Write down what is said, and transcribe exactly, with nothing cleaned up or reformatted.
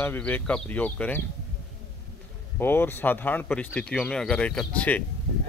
विवेक का प्रयोग करें और साधारण परिस्थितियों में अगर एक अच्छे।